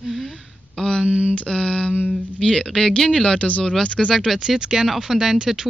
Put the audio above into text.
Und wie reagieren die Leute so? Du hast gesagt, du erzählst gerne auch von deinen Tattoos.